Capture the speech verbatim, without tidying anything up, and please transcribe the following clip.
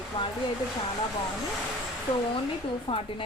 Quality అయితే చాలా బాగుంది. So only two forty nine.